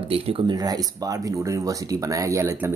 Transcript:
देखने को मिल रहा है। इस बार भी नोडल यूनिवर्सिटी बनाया गया ललित।